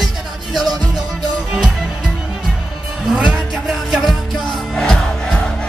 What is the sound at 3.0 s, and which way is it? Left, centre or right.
Music, centre.